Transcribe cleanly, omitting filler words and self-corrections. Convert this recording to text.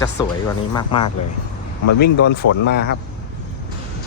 จะสวยกว่านี้มาก ๆ เลย มันวิ่งโดนฝนมาครับ